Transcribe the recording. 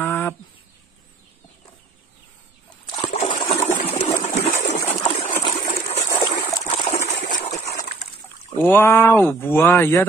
Wow, buaya.